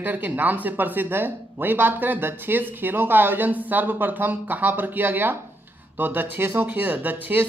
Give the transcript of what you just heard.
के नाम से प्रसिद्ध है। वहीं बात करें दक्षेस खेलों का आयोजन सर्वप्रथम कहाँ पर किया गया? तो दक्षेस